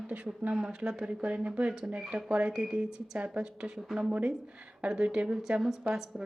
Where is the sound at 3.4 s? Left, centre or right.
Centre.